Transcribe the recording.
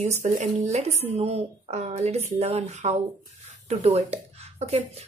Useful, and let us know, let us learn how to do it. Okay.